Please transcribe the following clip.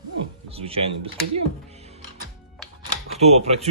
Ну, звичайний безроз'єм. Хто працює.